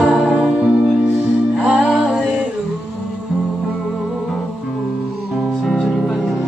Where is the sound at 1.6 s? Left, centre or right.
Centre.